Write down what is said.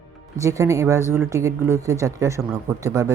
যেখানে এই বাসগুলোর টিকিটগুলোকে যাত্রীরা সংগ্রহ করতে পারবে।